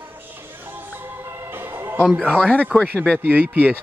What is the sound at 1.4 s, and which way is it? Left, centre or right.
Music, right.